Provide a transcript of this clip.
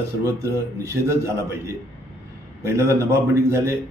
सर्वत्र निषेधच झाला पाहिजे. पहिल्यांदा नवाब मलिक झाले.